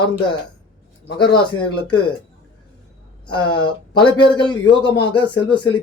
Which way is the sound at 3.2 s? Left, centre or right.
Centre.